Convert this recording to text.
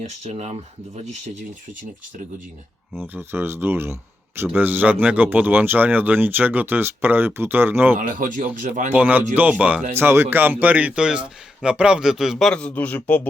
Jeszcze nam 29,4 godziny. No to jest dużo. Czy bez żadnego podłączania do niczego to jest prawie półtora, no No ale chodzi o ogrzewanie, ponad chodzi o doba. Cały oświetlenie, chodzi o kamper i to jest naprawdę, to jest bardzo duży pobór.